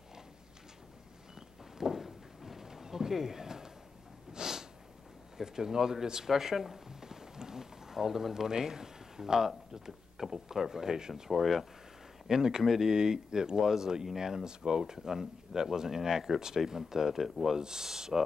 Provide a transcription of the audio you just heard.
Okay. If there's no other discussion, Alderman Bonet. Just a couple of clarifications for you. In the committee, it was a unanimous vote, and that was an inaccurate statement that it was